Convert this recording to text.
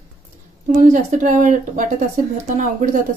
तुम्हाला जास्त ड्राय वाटत असेल, भरताना अवघड जात.